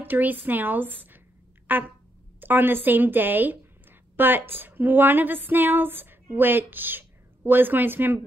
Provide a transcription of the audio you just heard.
Three snails on the same day, but one of the snails, which was going to be